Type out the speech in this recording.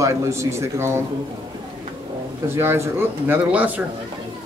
Lucy's, they call them. Because the eyes are, oop, another lesser.